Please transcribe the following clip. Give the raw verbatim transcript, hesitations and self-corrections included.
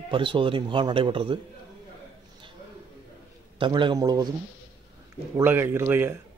பரிசோதனை முகாம் நடைபெற்றது. தமிழகம் முழுவதும் உலக இருதய.